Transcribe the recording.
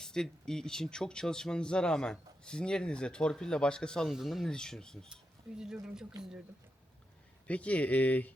İçin çok çalışmanıza rağmen sizin yerinize torpille başkası alındığında ne düşünürsünüz? Üzülürdüm, çok üzülürdüm. Peki.